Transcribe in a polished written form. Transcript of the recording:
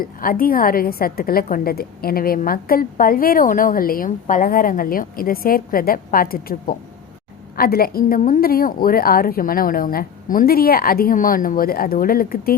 அதிக ஆரோக்கிய சத்துக்களை கொண்டது. எனவே மக்கள் பல்வேறு உணவுகளையும் பலகாரங்களையும் இதை சேர்க்கிறத பார்த்துட்ருப்போம். அதில் இந்த முந்திரியும் ஒரு ஆரோக்கியமான உணவுங்க. முந்திரியை அதிகமாக உண்ணும்போது அது உடலுக்கு.